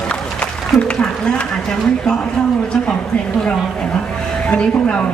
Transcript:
ขลุกขลักและอาจจะไม่เพราะเท่าเจ้าของเพลงเขาร้องแต่ว่าวันนี้พวกเรา